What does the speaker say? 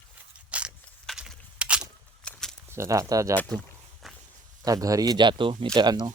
चला आता जातो, आता घरी जातो मित्रांनो.